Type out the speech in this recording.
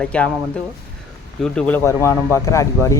உழைக்காம வந்து யூடியூப்பில் வருமானம் பார்க்குற அடிவாடி.